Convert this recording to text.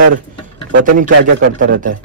पता नहीं क्या क्या करता रहता है।